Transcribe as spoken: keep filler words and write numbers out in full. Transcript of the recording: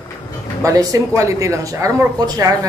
Bale, same quality lang siya. Armor coat siya na.